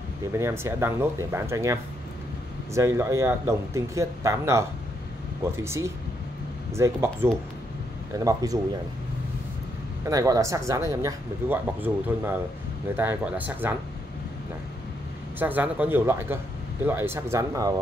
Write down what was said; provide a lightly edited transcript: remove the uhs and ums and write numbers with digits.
Thì bên em sẽ đăng nốt để bán cho anh em. Dây lõi đồng tinh khiết 8N của Thụy Sĩ. Dây có bọc dù. Đây, nó bọc cái dù này. Cái này gọi là sắc rắn anh em nhé. Mình cứ gọi bọc dù thôi mà người ta hay gọi là sắc rắn. Này. Sắc rắn nó có nhiều loại cơ. Cái loại sắc rắn mà